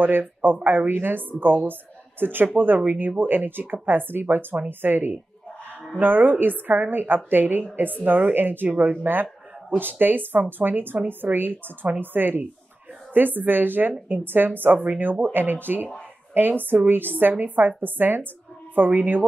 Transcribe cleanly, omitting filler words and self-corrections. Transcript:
Of IRENA's goals to triple the renewable energy capacity by 2030. Nauru is currently updating its Nauru Energy Roadmap, which dates from 2023 to 2030. This version, in terms of renewable energy, aims to reach 75% for renewable